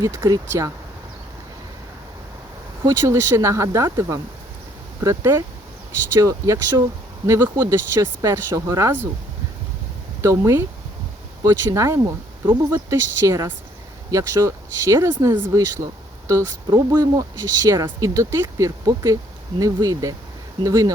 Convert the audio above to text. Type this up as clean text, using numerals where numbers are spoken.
Відкриття. Хочу лише нагадати вам про те, що якщо не виходить щось з першого разу, то ми починаємо пробувати ще раз. Якщо ще раз не вийшло, то спробуємо ще раз. І до тих пір, поки не вийде. Ви не